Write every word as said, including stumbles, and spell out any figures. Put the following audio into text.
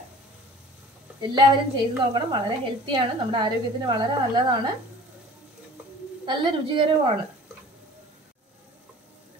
എല്ലാവരും ചെയ്ത് നോക്കണം. വളരെ ഹെൽത്തിയാണ്, നമ്മുടെ ആരോഗ്യത്തിന് വളരെ നല്ലതാണ്, നല്ല രുചികരവുമാണ്.